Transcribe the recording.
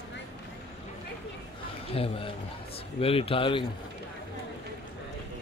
Hey man, it's very tiring.